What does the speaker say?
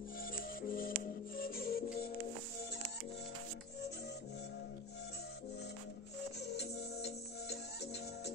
(no speech)